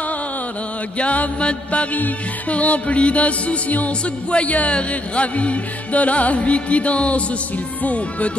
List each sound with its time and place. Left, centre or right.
0.9 s music: left
1.4 s mantra: left
2.5 s music: left
4.5 s speech: left
4.7 s music: left